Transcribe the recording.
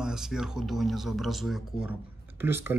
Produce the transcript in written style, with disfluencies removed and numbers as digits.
Сверху донизу образуя короб. Плюс.